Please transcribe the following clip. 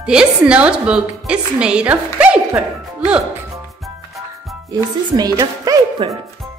This notebook is made of paper. Look, this is made of paper.